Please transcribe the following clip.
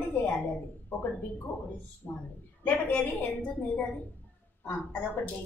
చేయాలి. అది ఒకటి బిగ్, ఒకటి స్మాల్. లేకపోతే ఏది ఎంత ఉంది? ఏది అది? అది ఒకటి.